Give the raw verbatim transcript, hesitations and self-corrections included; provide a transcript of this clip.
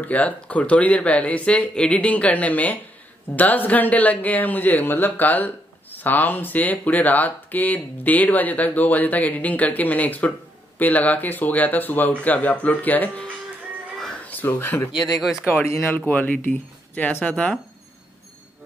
किया थोड़ी देर पहले। इसे एडिटिंग करने में दस घंटे लग गए हैं मुझे, मतलब कल शाम से पूरे रात के डेढ़ बजे तक, दो बजे तक एडिटिंग करके मैंने एक्सपोर्ट पे लगा के सो गया था। सुबह उठ के अभी अपलोड किया है। स्लो। ये देखो इसका ओरिजिनल क्वालिटी ऐसा था।